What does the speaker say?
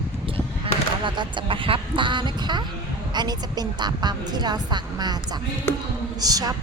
เก่งมากแล้วเราก็จะประทับตานะคะ อันนี้จะเป็นตาปั๊มที่เราสั่งมาจาก Shop.